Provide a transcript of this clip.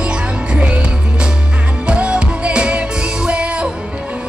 I'm crazy, I know very well.